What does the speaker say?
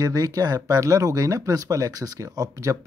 रे क्या है, पैरेलल हो गई ना प्रिंसिपल एक्सिस के, और जब।